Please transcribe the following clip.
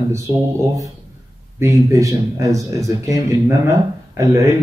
And the soul of being patient, as it came, إنما.